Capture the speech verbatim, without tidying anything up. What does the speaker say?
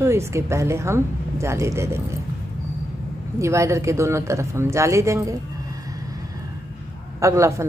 तो इसके पहले हम जाली दे देंगे। डिवाइडर के दोनों तरफ हम जाली देंगे। अगला फंदा।